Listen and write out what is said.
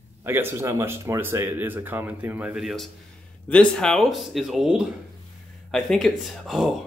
I guess there's not much more to say. It is a common theme in my videos. This house is old. I think it's, oh,